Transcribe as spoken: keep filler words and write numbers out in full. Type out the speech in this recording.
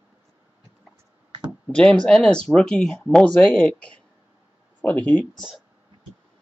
James Ennis, rookie mosaic for the Heat.